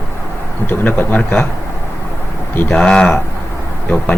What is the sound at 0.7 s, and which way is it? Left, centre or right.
Speech, left.